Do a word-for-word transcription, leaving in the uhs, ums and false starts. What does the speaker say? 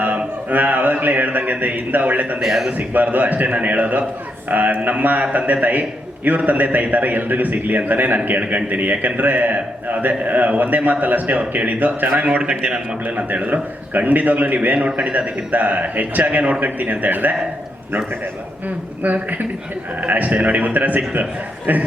ನಾ ಅವಾಗಲೇ ಹೇಳ್ದಂಗೆ ಅಂದ್ರೆ ಇಂಥ ಒಳ್ಳೆ ತಂದೆ ಯಾರಿಗೂ ಸಿಗಬಾರ್ದು ಅಷ್ಟೇ ನಾನು ಹೇಳೋದು. ಆ, ನಮ್ಮ ತಂದೆ ತಾಯಿ ಇವ್ರ ತಂದೆ ತಾಯಿ ಥರ ಎಲ್ರಿಗೂ ಸಿಗ್ಲಿ ಅಂತಾನೆ ನಾನು ಕೇಳ್ಕೊಂತೀನಿ. ಯಾಕಂದ್ರೆ ಅದೇ ಆ, ಒಂದೇ ಮಾತಲ್ಲ ಅಷ್ಟೇ ಅವ್ರು ಕೇಳಿದ್ದು, ಚೆನ್ನಾಗಿ ನೋಡ್ಕೊಂತೀನಿ ನನ್ನ ಮಗಳನ್ನ ಅಂತ ಹೇಳಿದ್ರು. ಖಂಡಿತವಾಗ್ಲೂ ನೀವೇನು ನೋಡ್ಕೊಂಡಿದ್ದೆ ಅದಕ್ಕಿಂತ ಹೆಚ್ಚಾಗೆ ನೋಡ್ಕೊಂತೀನಿ ಅಂತ ಹೇಳಿದೆ. ನೋಡ್ಕೊಂಡೆ ಅಲ್ವಾ? ಹ್ಮ್, ನೋಡ್ಕೊಂಡಿದ್ದೆ. ಅಷ್ಟೇ ನೋಡಿ, ಉತ್ತರ ಸಿಕ್ತು.